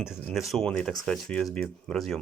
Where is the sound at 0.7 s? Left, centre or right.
Centre.